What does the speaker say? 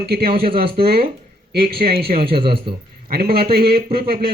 किती अंशाचा असतो? 180 अंशाचा असतो. आणि मग आता हे प्रूफ आपल्या.